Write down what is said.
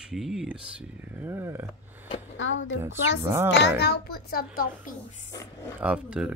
Cheese, yeah. Now the That's crust is done. I'll put some toppings. After the